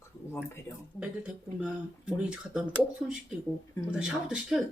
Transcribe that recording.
그 우한폐렴. 애들 데리고 오면 어린이집 갔다 오면 꼭 손 씻기고 나 샤워도 시켜야.